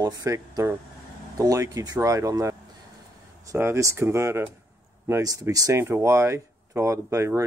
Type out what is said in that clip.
Affect the leakage rate on that. So this converter needs to be sent away to either be